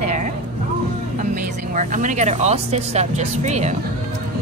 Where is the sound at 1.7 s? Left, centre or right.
Right.